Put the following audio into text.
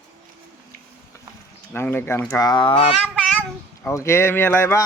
นั่งด้วยกันครับ โอเค มีอะไรบ้าง